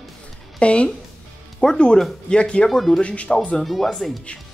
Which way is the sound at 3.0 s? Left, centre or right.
Left.